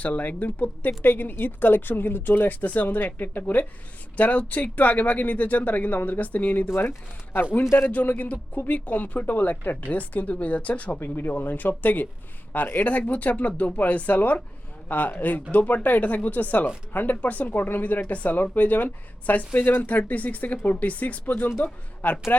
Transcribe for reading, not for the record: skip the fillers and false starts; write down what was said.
মাশাআল্লাহ, একদম প্রত্যেকটাই কিন্তু ঈদ কালেকশন কিন্তু চলে আসতেছে আমাদের একটা একটা করে। যারা হচ্ছে একটু আগে ভাগে নিতে চান তারা কিন্তু আমাদের কাছ থেকে নিয়ে নিতে পারেন। আর উইন্টারের জন্য কিন্তু খুবই কমফোর্টেবল একটা ড্রেস কিন্তু পেয়ে যাচ্ছেন shopping video online shop থেকে। আর এটা থাকবে হচ্ছে আপনার সালোয়ার, এই দোপাট্টা, এটা থাকবে হচ্ছে সালোয়ার। 100% কটনের ভিতরে একটা সালোয়ার পেয়ে যাবেন। সাইজ পেয়ে যাবেন 36 থেকে 46 পর্যন্ত। আর প্রায়